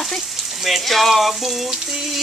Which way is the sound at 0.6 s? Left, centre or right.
Centre.